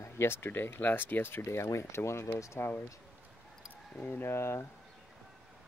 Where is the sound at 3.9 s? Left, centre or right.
Left.